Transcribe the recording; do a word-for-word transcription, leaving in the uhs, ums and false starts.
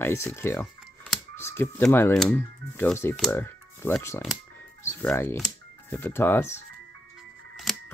Icicle, Skip to my Loom, Gossifleur, Fletchling, Scraggy, Hippopotas.